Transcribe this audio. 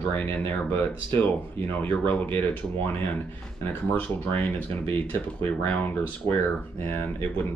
Drain in there, but still, you know, you're relegated to one end, and a commercial drain is going to be typically round or square, and it wouldn't